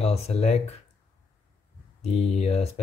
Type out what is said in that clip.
I'll select the